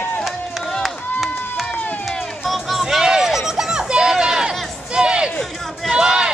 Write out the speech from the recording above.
8, 7, 6, 5.